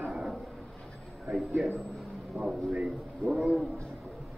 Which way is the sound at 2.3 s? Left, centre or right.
Centre.